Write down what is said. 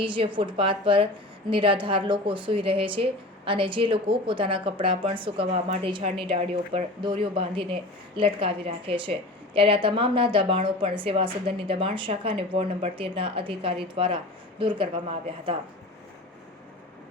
જ ફૂટપાથ પર નિરાધાર લોકો સૂઈ રહે છે અને જે લોકો પોતાના કપડાં પણ સૂકવવા માટે ઝાડની ડાળીઓ પર દોરીઓ બાંધીને લટકાવી રાખે છે. ત્યારે આ તમામના દબાણો પણ સેવા સદનની દબાણ શાખા અને વોર્ડ નંબર 13ના અધિકારી દ્વારા દૂર કરવામાં આવ્યા હતા.